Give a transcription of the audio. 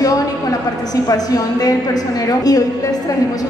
Y con la participación del personero, y hoy les trajimos